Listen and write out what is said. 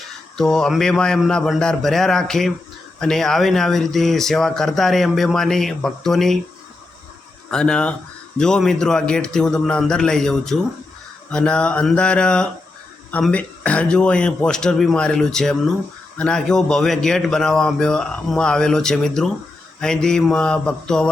તો અંબેમાં એમના ભંડાર ભર્યા રાખે અને આવીને આવી રીતે સેવા કરતા રહે અંબેમાની ભક્તોની. અને જુઓ મિત્રો, આ ગેટથી હું તમને અંદર લઈ જાઉં છું અને અંદર અંબે, જુઓ, અહીંયા પોસ્ટર બી મારેલું છે એમનું. અને આ કેવો ભવ્ય ગેટ બનાવવામાં આવેલો છે મિત્રો. અહીંથી ભક્તો.